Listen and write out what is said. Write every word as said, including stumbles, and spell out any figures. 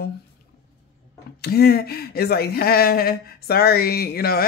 It's like, sorry, you know,